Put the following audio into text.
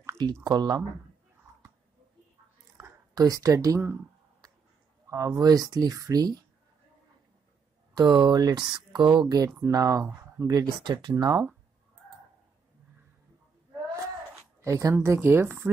Click করলাম। তো starting obviously free. তো let's go get now, get start now. এখান থেকে ফ্রি।